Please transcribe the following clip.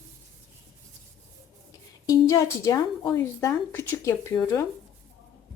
İnce açacağım. O yüzden küçük yapıyorum.